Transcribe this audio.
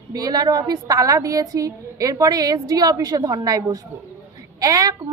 BLRO office তালা দিয়েছি, এরপরে এসডিও অফিসে ধর্নায় বসবো। এক।